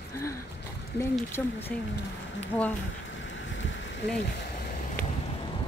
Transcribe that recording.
냉잎 좀 보세요. 와, 냉.